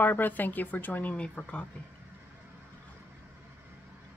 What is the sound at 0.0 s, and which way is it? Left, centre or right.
Speech, left.